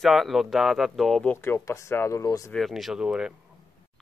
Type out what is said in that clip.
L'ho data dopo che ho passato lo sverniciatore.